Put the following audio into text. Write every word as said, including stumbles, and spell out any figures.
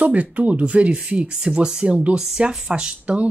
Sobretudo, verifique se você andou se afastando.